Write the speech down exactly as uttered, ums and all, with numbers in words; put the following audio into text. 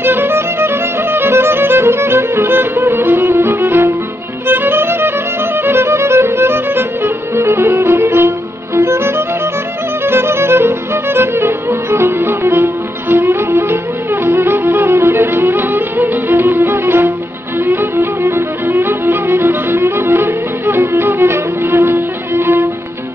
(no speech)